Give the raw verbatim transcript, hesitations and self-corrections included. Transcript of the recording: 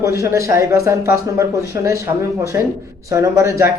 পজিশনে সাইব হাসান, পাঁচ নম্বর পজিশনে শামীম হোসেন, ছয় নম্বরে জাকির।